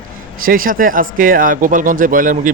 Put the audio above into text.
সেই সাথে আজকে গোপালগঞ্জে ব্রয়লার মুরগি।